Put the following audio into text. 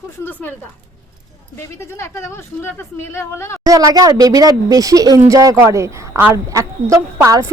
খুব সুন্দর স্মেলটা। বেবিদের জন্য একটা দেখো সুন্দর একটা স্মেলে হলে না লাগে, আর বেবিরা বেশি এনজয় করে আর একদম।